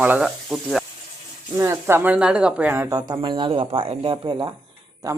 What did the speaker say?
മുളക് കുത്തിയത്. ഇന്ന് തമിഴ്നാട് കപ്പയാണ് കേട്ടോ. തമിഴ്നാട് കപ്പ, എന്റെ കപ്പയല്ല.